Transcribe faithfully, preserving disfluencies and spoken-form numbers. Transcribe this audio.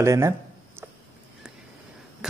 Lene.